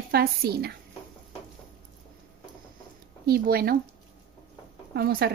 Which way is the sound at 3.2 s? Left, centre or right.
Right.